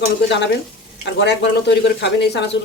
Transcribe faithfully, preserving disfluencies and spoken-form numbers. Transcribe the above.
Comment করে জানাবেন। আর ঘরে একবার হলেও তৈরি করে খাবেন এই চানাচুর।